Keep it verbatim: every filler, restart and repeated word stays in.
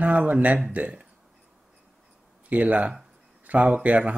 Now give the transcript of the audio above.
තණ්හාව නැද්ද කියලා ශ්‍රාවකයාට.